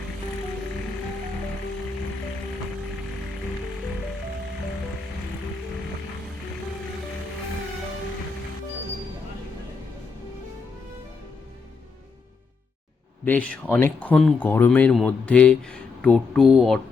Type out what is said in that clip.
বেশ অনেকক্ষণ গরমের মধ্যে টোটো,